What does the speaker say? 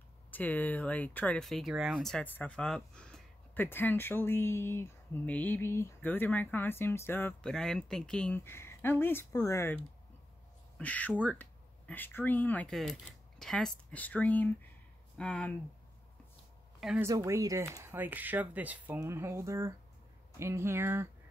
to like try to figure out and set stuff up. Potentially, maybe go through my costume stuff, but I am thinking at least for a short stream, like a test stream, and there's a way to like shove this phone holder in here.